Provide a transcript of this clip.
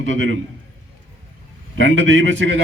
നേതൃത്വത്തിലും രണ്ട് ദീപശിഖ.